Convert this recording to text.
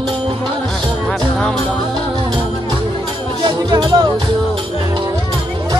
হ্যাঁ।